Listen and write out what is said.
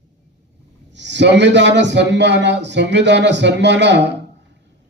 ಸಂವಿಧಾನ ಸನ್ಮಾನ.